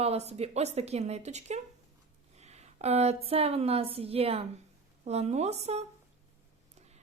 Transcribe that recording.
Собі ось такі ниточки. Це в нас є ланоса.